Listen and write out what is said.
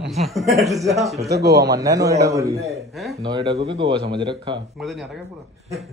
बैठ जा। तो गोवा मानना है नोएडा को भी। नोएडा को भी गोवा समझ रखा। मजा नहीं आ रहा क्या पूरा?